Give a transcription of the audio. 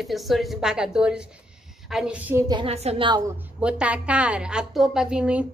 Defensores, desembargadores, Anistia Internacional, botar a cara, ator para vir no